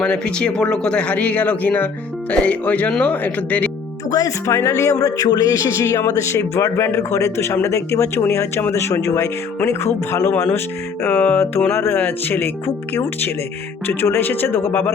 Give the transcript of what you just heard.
মানে পিছিয়ে পড়লো, কোথায় হারিয়ে গেল কি না, তাই ওই জন্য একটু দেরি। তো গাইজ ফাইনালি আমরা চলে এসেছি আমাদের সেই ব্রডব্যান্ডের ঘরে। তো সামনে দেখতে পাচ্ছ উনি হচ্ছে আমাদের সঞ্জু ভাই, উনি খুব ভালো মানুষ। তো ওনার ছেলে খুব কিউট ছেলে, তো চলে এসেছে বাবার।